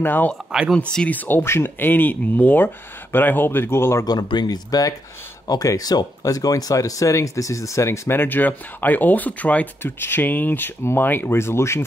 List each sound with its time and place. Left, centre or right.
0.0 s speech: left
0.5 s speech: centre
1.0 s speech: left
4.0 s speech: left